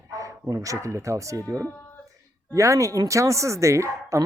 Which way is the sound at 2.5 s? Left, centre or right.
Right.